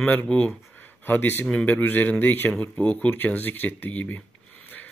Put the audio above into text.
Ömer bu hadisi minber üzerindeyken hutbe okurken zikretti gibi.